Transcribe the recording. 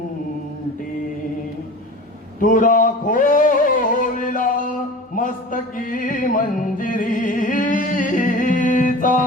तुरा खोविला मस्तकी मंजिरीचा.